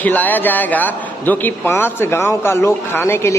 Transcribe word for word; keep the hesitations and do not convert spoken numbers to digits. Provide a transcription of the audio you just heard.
खिलाया जाएगा, जो कि पांच गांव का लोग खाने के लिए।